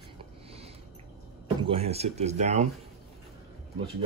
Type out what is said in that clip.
Go ahead and sit this down. Let you